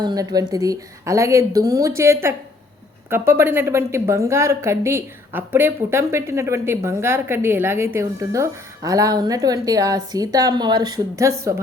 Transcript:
ఉన్నటువంటిది. అలాగే దుమ్ము చేత కప్పబడినటువంటి బంగారు కడ్డీ, అప్పుడే పుటం పెట్టినటువంటి బంగారు కడ్డీ ఎలాగైతే ఉంటుందో అలా ఉన్నటువంటి ఆ సీతా అమ్మవారు శుద్ధ స్వభావం.